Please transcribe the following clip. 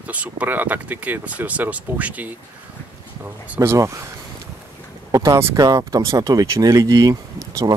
To super a taktiky, prostě to se rozpouští. No, Bezva. Otázka, ptám se na to většiny lidí, co